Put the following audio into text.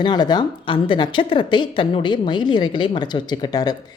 அதனால தான் அந்த நட்சத்திரத்தை தன்னுடைய மயில் இறகுகளை மறைச்சு வச்சுக்கிட்டாரு.